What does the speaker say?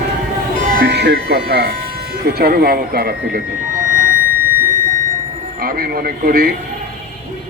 বিশ্বের কথা সুচারুভাবে তারা তুলে ধরেছে। আমি মনে করি।